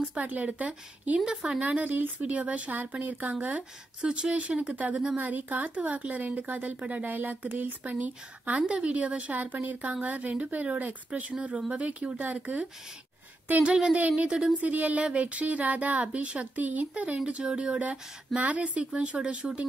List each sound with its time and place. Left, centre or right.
0.0 s speech: right
1.2 s speech: right
1.6 s speech: right
2.7 s speech: right
7.1 s a woman's voice: right
8.6 s speech: right
13.6 s speech: right
13.9 s speech: right
14.2 s speech: right
14.6 s speech: right
17.4 s speech: right
17.6 s speech: right